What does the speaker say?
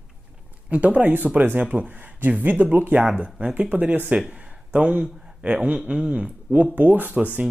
Então, para isso, por exemplo, de vida bloqueada, né, o que que poderia ser? Então, o oposto assim